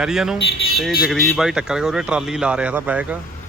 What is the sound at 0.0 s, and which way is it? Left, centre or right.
Speech, centre.